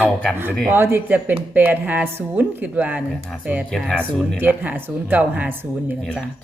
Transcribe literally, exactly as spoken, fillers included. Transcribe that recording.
เข้ากันซะนี่ อ๋อที่จะเป็นแปดห้าศูนย์คิดว่านะ แปดห้าศูนย์ แปดห้าศูนย์เจ็ดห้าศูนย์เก้าห้าศูนย์นี่ละจ้ะ